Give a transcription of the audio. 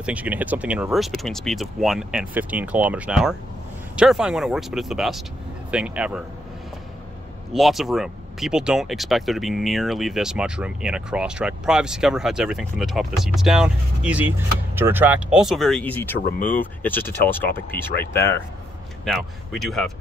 Thinks you're gonna hit something in reverse between speeds of 1 and 15 kilometers an hour. Terrifying when it works, but it's the best thing ever. Lots of room. People don't expect there to be nearly this much room in a Crosstrek. Privacy cover hides everything from the top of the seats down. Easy to retract. Also very easy to remove. It's just a telescopic piece right there. Now, we do have